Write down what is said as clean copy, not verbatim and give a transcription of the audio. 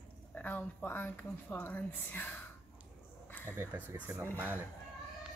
Ho anche un po' ansia. Eh beh, penso che sia normale.